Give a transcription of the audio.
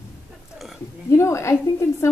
You know, I think in some